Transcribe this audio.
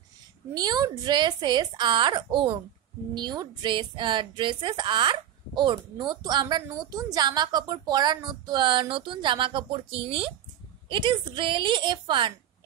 New dresses are worn. New dresses are worn. আমরা নতুন জামা কাপড় পরার, নতুন জামা কাপড় কিনি। It is really a fun.